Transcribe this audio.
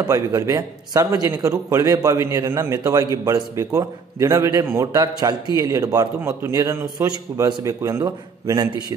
ಬಾವಿಗಳಿವೆ. ಸಾರ್ವಜನಿಕರು ಕೊಳವೆ ಬಾವಿ ನೀರನ್ನು ಮಿತವಾಗಿ ಬಳಸಬೇಕು, ದಿನವಿಡೀ ಮೋಟಾರ್ ಚಾಲ್ತಿಯಲ್ಲಿ ಇಡಬಾರದು ಮತ್ತು ನೀರನ್ನು ಸೋಸಿ ಬಳಸಬೇಕು ಎಂದು ವಿನಂತಿಸಿದರು.